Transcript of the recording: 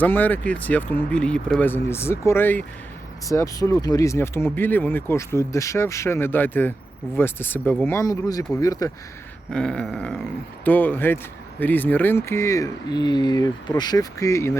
Америки, ці автомобілі її привезені з Кореї. Це абсолютно різні автомобілі, вони коштують дешевше. Не дайте ввести себе в оману, друзі, повірте, то геть різні ринки і прошивки, і